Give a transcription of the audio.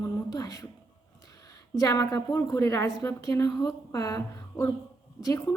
মন মতো আসুক। জামা কাপড়, ঘরের আসবাব কেনা হোক বা ওর যে কোনো।